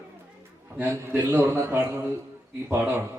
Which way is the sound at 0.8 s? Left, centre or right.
Right.